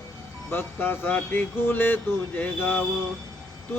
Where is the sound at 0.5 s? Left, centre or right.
Left.